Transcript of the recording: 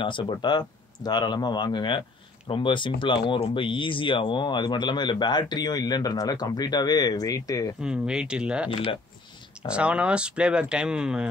ஆசைப்பட்டா தாராளமாக வாங்குங்க. ரொம்ப சிம்பிளாகவும் ரொம்ப ஈஸியாகவும், அது மட்டும் இல்லாமல் இதில் பேட்டரியும் இல்லைன்றனால கம்ப்ளீட்டாகவே வெயிட்டு வெயிட் இல்லை. இல்லை. 7 hours playback time.